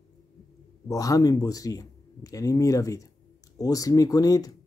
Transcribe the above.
با همین بطری یعنی می‌روید غسل می‌کنید.